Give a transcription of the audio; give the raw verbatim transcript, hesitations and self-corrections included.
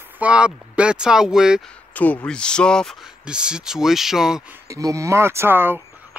Far better way to resolve the situation, no matter.